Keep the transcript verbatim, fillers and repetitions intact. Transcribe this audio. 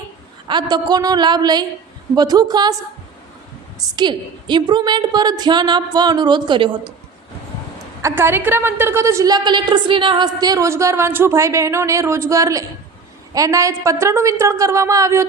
આ તકોનો લાભ લઈ વધુ ખાસ સ્કિલ ઇમ્પ્રુવમેન્ટ પર ધ્યાન આપવા અનુરોધ કર્યો હતો. આ કાર્યક્રમ અંતર્ગત જિલ્લા કલેક્ટર શ્રીના હસ્તે રોજગાર વાંછુ ભાઈ બહેનોને રોજગાર લઈ એનાયત પત્રનું વિતરણ કરવામાં આવ્યું હતું.